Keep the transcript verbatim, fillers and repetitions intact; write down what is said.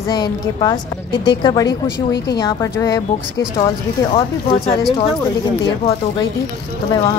हैं इनके पास। ये देखकर बड़ी खुशी हुई कि यहाँ पर जो है बुक्स के स्टॉल्स भी थे और भी बहुत सारे स्टॉल्स थे, लेकिन देर बहुत हो गई थी तो मैं वहाँ।